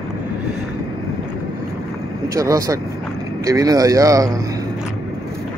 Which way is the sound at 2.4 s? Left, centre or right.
Centre.